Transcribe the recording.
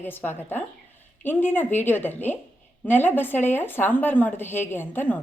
ಸ್ವಾಗತ. ಇಂದಿನ ವಿಡಿಯೋದಲ್ಲಿ ನೆಲಬಸಳೆಯ ಸಾಂಬಾರು ಮಾಡೋದು ಹೇಗೆ ಅಂತ ನೋಡಿ.